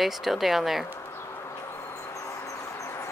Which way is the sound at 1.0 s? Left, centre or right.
Left.